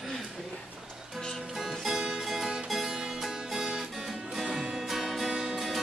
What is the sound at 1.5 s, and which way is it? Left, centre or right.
Music, centre.